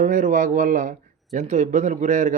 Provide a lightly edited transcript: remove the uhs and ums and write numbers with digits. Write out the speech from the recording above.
బుడమేరు వాగు వల్ల ఎంతో ఇబ్బందులు గురయ్యారు.